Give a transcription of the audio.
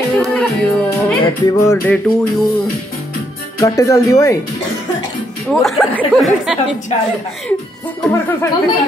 Happy birthday to you. Cut जल्दी ओए।